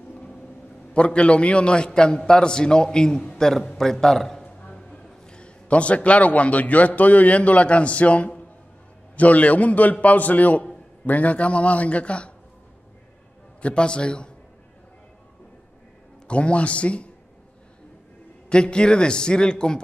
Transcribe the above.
Porque lo mío no es cantar, sino interpretar. Entonces, claro, cuando yo estoy oyendo la canción, yo le hundo el pause y le digo, venga acá, mamá, venga acá. ¿Qué pasa, hijo? ¿Cómo así? ¿Qué quiere decir el compositor?